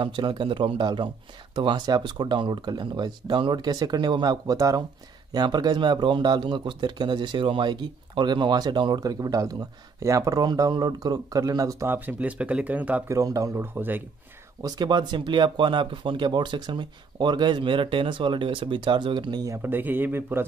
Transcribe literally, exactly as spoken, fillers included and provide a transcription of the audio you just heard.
Channel के अंदर रोम डाल रहा हूँ, तो वहाँ से आप इसको डाउनलोड कर लेना। गाइस डाउनलोड कैसे करनी है वो मैं आपको बता रहा हूँ। यहाँ पर गाइस मैं अब रोम डाल दूंगा कुछ देर के अंदर, जैसे रोम आएगी, और मैं वहाँ से डाउनलोड करके भी डाल दूंगा। यहाँ पर रोम डाउनलोड कर, कर लेना दोस्तों। आप सिंपली इस पर क्लिक करेंगे तो आपकी रोम डाउनलोड हो जाएगी। उसके बाद सिंपली आपको आना आपके फ़ोन के अबाउट सेक्शन में। और गाइस मेरा टेनिस वाला डिवाइस अभी चार्ज वगैरह नहीं है। यहाँ पर देखिए ये भी पूरा।